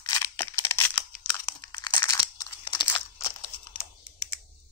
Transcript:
(no speech)